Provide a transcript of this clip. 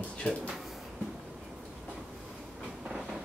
Shit.